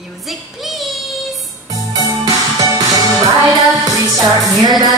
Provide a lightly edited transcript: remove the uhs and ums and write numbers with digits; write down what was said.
Music, please. To ride up, please start near the